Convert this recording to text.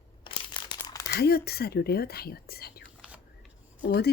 다이어트 사료래요. 다이어트 사료. 어디?